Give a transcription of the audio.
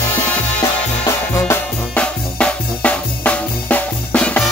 (no speech)